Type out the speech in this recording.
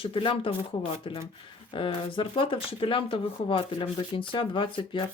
Вчителям та вихователям. Зарплата вчителям та вихователям до кінця 25.